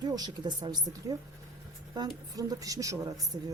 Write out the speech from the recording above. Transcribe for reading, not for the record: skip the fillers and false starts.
O şekilde servis ediliyor. Ben fırında pişmiş olarak seviyorum.